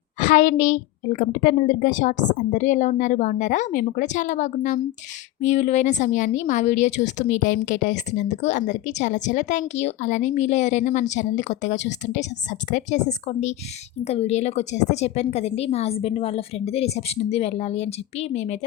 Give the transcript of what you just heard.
Hi అండి, welcome to Tamil Durga shorts. అందరూ ఎలా ఉన్నారు? బాగున్నారా? మేము కూడా చాలా బాగున్నాం. మీ విలువైన సమయాన్ని మా వీడియో చూస్తూ మీ టైం కేటాయిస్తున్నందుకు అందరికీ చాలా చాలా thank you. అలానే మీలో ఎవరైనా మన ఛానల్ని కొత్తగా చూస్తుంటే సబ్స్క్రైబ్ చేసేసుకోండి. ఇంకా వీడియోలోకి వచ్చేస్తే చెప్పాను కదండి, మా హస్బెండ్ వాళ్ళ ఫ్రెండ్ది రిసెప్షన్ ఉంది, వెళ్ళాలి అని చెప్పి మేమైతే.